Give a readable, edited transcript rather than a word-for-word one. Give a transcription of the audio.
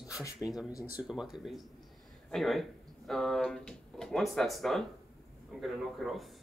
Fresh beans, I'm using supermarket beans. Anyway, once that's done, I'm gonna knock it off.